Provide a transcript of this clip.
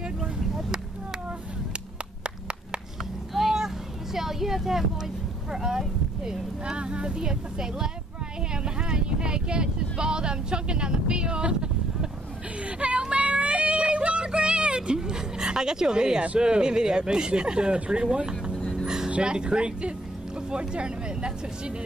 Good one. That's a score. Nice. Michelle, you have to have voice for us too. So you have to say left, right hand behind you. Hey, catch this ball that I'm chunking down the field. Hail Mary, Margaret! I got you on video. So Be video. That makes it 3-1. Sandy Creek. Before tournament, and that's what she did.